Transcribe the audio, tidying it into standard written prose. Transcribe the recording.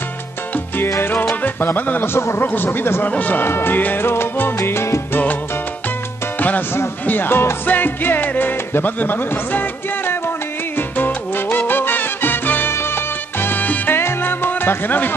Quiero de... Para la banda de los ojos rojos, Evita Zaragoza. Quiero bonito. Para Cintia. Se quiere. De parte de Manuel. Se quiere bonito. El amor. Para Genaro y